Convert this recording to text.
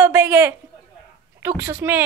БГ. Тук с мен.